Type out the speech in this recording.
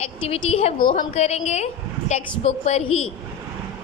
Activity है वो हम करेंगे टेक्स्ट बुक पर ही।